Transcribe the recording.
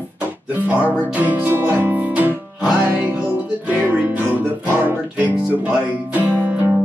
The farmer takes a wife. Hi-ho, the dairy go, the farmer takes a wife.